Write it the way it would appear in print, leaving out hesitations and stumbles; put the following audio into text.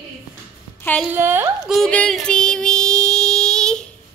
Hello Google TV.